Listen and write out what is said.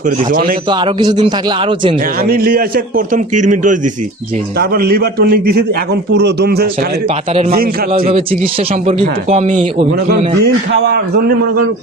করে দিছি অনেক। তো আরো কিছুদিন থাকলে আরো চেঞ্জ হয়ে যাবে। আমি লিয়ে এসে প্রথম কিরমির ডোজ দিছি, জি, জি। তারপর লিভার টনিক দিছি, এখন পুরো দমছে। আসলে পাতারের মানুষগুলো ওইভাবে চিকিৎসা সম্পর্কে একটু কমই মনে করেন জিঙ্ক খাওয়ার জন্য মনে করেন।